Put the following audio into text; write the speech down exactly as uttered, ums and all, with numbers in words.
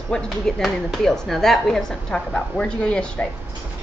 What did we get done in the fields? Now that we have something to talk about. Where'd you go yesterday?